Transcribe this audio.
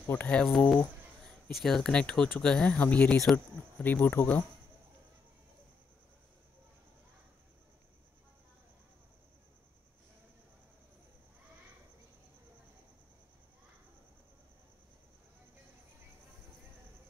Port है वो इसके साथ कनेक्ट हो चुका है। अब ये रीबूट होगा।